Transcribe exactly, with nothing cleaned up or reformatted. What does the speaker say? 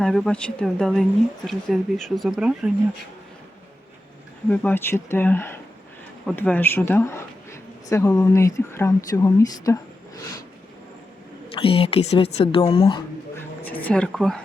Ви бачите вдалині, зараз я збільшу зображення. Ви бачите от вежу, да? Це головний храм цього міста, який зветься Дому. Це церква.